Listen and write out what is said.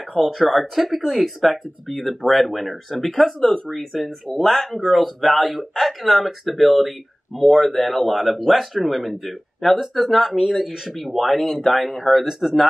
Culture are typically expected to be the breadwinners, and because of those reasons, Latin girls value economic stability more than a lot of Western women do. Now, this does not mean that you should be wining and dining her. This does not